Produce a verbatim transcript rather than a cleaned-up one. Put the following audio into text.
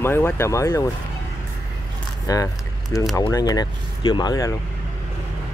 Mới quá trời mới luôn. À, gương hậu nó nha nè, chưa mở ra luôn.